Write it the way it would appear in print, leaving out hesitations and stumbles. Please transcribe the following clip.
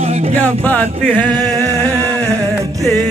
क्या बात है।